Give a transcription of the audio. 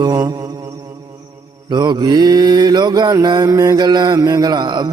Loke lokānaṃ maṅgalaṃ maṅgala.